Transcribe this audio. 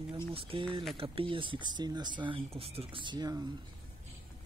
Vemos que la Capilla Sixtina está en construcción.